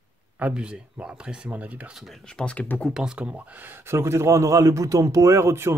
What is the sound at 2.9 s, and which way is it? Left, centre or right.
Speech, centre.